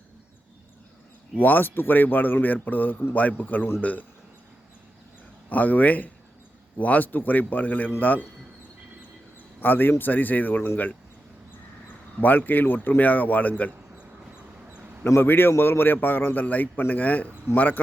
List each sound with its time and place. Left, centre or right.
1.4 s a man's voice: left
5.5 s speech: left
9.6 s a man's voice: left
12.2 s speech: left
14.7 s a sound: right
15.0 s a man's voice: left